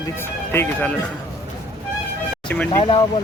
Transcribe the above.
ठीक आहे, चालेल. मंडी.